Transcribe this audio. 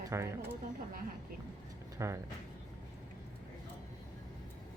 ใช่ เพราะต้องทำมาหากิน ใช่